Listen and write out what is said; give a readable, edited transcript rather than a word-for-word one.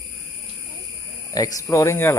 Exploring.